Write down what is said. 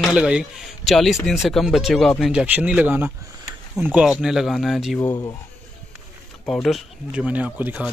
ना लगाइए। 40 दिन से कम बच्चे को आपने इंजेक्शन नहीं लगाना, उनको आपने लगाना है जी वो पाउडर जो मैंने आपको दिखा।